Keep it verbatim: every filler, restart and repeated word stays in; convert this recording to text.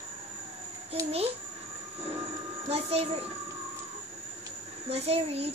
Who, me? My favorite, my favorite.